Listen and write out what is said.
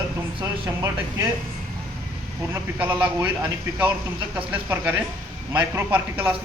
तुमचं 100% पूर्ण पिकाला लागू होईल आणि पिकावर तुमचं कसल्याच प्रकारे मायक्रो पार्टिकल असलं.